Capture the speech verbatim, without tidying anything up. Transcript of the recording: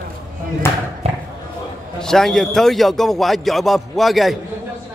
Sang hiệp thứ giờ có một quả dội bom quá ghê.